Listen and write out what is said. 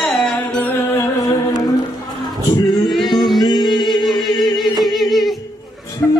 To me.